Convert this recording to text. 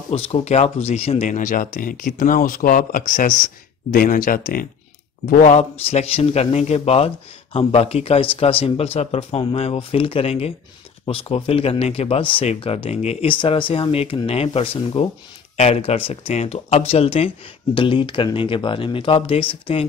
उसको क्या पोजीशन देना चाहते हैं, कितना उसको आप एक्सेस देना चाहते हैं, वो आप सिलेक्शन करने के बाद हम बाकी का इसका सिंपल सा परफॉर्मा है वो फिल करेंगे। उसको फिल करने के बाद सेव कर देंगे। इस तरह से हम एक नए पर्सन को ऐड कर सकते हैं। तो अब चलते हैं डिलीट करने के बारे में। तो आप देख सकते हैं।